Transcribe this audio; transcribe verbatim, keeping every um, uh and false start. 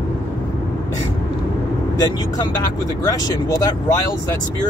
Then you come back with aggression. Well, that riles that spirit.